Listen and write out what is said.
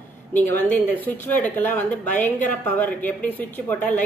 நீங்கள் வந்து இந்த சுவிட்ச் வேர்டுக்கெல்லாம் வந்து பயங்கர பவர் இருக்குது. எப்படி சுவிட்ச் போட்டால்